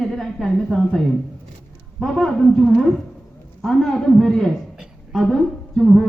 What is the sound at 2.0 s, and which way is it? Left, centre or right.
A man's voice, centre.